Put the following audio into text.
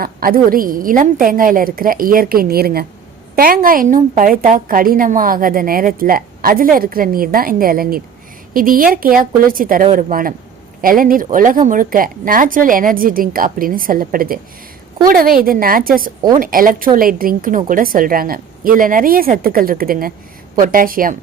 அது ஒரு இளம் தேங்காயில இருக்கிற இயற்கை நீருங்க. தேங்காய் இன்னும் பழுத்தா கடினமாக ஆகாத நேரத்துல அதுல இருக்கிற நீர் தான் இந்த இளநீர். இது இயற்கையா குளிர்ச்சி தர ஒரு பானம். இளநீர் உலகம் முழுக்க natural energy drink அப்படின்னு சொல்லப்படுது. கூடவே இது nature's own electrolyte ட்ரிங்க்னு கூட சொல்றாங்க. இதுல நிறைய சத்துக்கள் இருக்குதுங்க. பொட்டாசியம்,